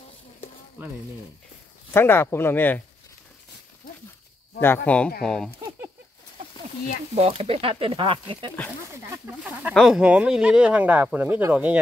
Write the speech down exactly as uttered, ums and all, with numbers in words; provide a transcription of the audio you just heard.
มาแม่แม่ ทั้งดากผมหน่อยแม่ ดากหอมหอม บอกให้ไปหาแต่ดาก เอาหอมอีหลีเด้ทางดากพุ่นน่ะมีแต่ดอกใหญ่